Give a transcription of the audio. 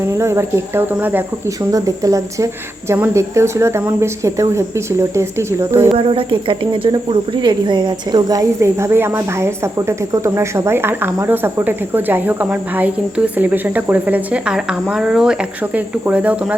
নিল। এবার কেকটাও তোমরা দেখো কি সুন্দর দেখতে লাগছে, যেমন দেখতেও ছিল তেমন বেশ খেতেও হেভি ছিল, টেস্টি ছিল। তো এবার ওরা কেক কাটিং এর জন্য পুরোপুরি রেডি হয়ে গেছে। তো গাইজ, এইভাবেই আমার ভাইয়ের সাপোর্টে থেকো তোমরা সবাই, আর আমারও সাপোর্টে থেকো। যাই হোক, আমার ভাই কিন্তু সেলিব্রেশনটা করে ফেলেছে, আর আমারও 100কে একটু করে দাও তোমরা।